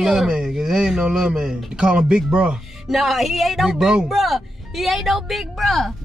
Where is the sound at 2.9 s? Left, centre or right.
Centre.